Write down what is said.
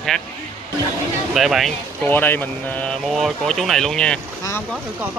Khác. Để bạn, cua ở đây mình mua của chú này luôn nha. À, không có, có.